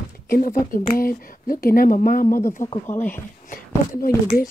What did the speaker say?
In the fucking bed, looking at my mom, motherfucker, call it head. Fucking on your bitch.